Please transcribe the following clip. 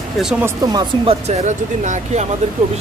এ সমস্ত মাসুম বাচ্চা এরা যদি না খেয়ে আমাদেরকে।